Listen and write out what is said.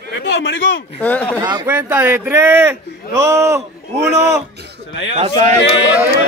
¡Me maricón! A cuenta de 3, 2, 1. Pasa.